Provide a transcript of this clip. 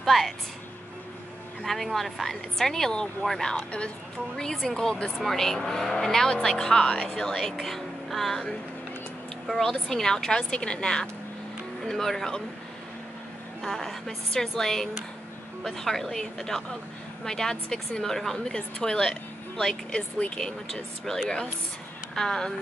But I'm having a lot of fun. It's starting to get a little warm out. It was freezing cold this morning, and now it's like hot, I feel like. But we're all just hanging out. Travis taking a nap in the motorhome. My sister's laying with Harley, the dog. My dad's fixing the motorhome because the toilet like is leaking, which is really gross.